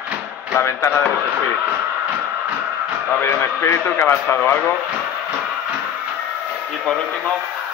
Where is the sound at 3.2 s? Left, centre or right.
Left.